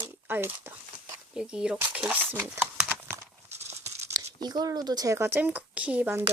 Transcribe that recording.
아, 여기 있다. 여기 이렇게 있습니다. 이걸로도 제가 잼쿠키 만들어.